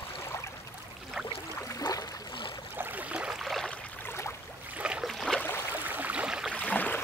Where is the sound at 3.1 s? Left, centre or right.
Centre.